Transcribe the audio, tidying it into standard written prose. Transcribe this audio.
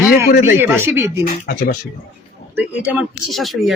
বিয়ে করে যাইতে? বাসি বিয়ের দিনে। আচ্ছা, বাসি। তো এটা আমার পিসি শাশুড়ি।